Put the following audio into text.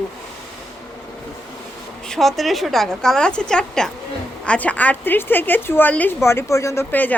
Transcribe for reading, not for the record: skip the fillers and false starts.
1700 টাকা। কালার আছে চারটা। আচ্ছা, 38 থেকে 44 বডি পর্যন্ত পেয়ে যাবেন।